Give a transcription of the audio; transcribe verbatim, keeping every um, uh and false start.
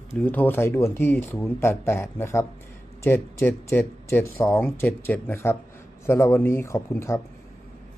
หรือโทรสายด่วนที่ ศูนย์ แปด แปด นะครับ เจ็ด เจ็ด เจ็ด เจ็ด สอง เจ็ด เจ็ด นะครับสำหรับวันนี้ขอบคุณครับ